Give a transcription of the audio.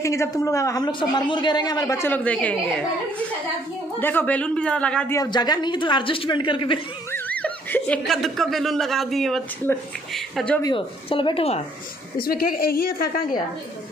देखेंगे जब तुम लोग, हम लोग सब मरमुर गए रहेंगे, हमारे बच्चे लोग देखेंगे। देखो बैलून भी जरा लगा दिया, अब जगह नहीं है तो एडजस्टमेंट करके एक का दुक्का बैलून लगा दिए बच्चे लोग। जो भी हो, चलो बैठो वहाँ। इसमें केक ये था, कहाँ गया?